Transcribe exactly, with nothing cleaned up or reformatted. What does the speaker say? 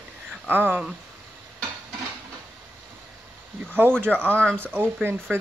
Um, you hold your arms open for